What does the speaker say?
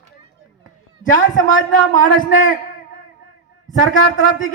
જાટ સમાજના માણસને સરકાર તરફથી.